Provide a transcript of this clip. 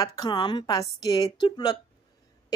.com, paske tout lòt.